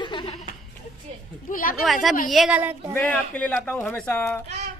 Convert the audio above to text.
वो ऐसा भी ये गलत। मैं आपके लिए लाता हूँ हमेशा।